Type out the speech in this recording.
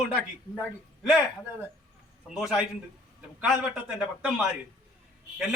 ഉണ്ടാക്കി. ഉണ്ടാക്കി. അല്ലേ? അതെ അതെ. സന്തോഷായിട്ടുണ്ട്. എന്റെ മുക്കാൽ വട്ടത്തെ എന്റെ ഭക്തന്മാര് എന്നെ.